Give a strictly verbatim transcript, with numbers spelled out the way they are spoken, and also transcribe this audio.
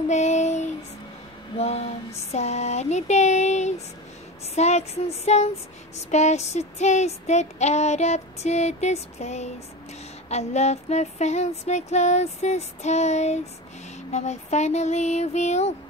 Ways, warm sunny days, sights and sounds, special taste that add up to this place. I love my friends, my closest ties. Now I finally realize.